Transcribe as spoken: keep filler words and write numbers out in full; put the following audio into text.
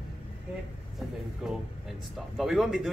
Head, and then go and stop. But we won't be doing.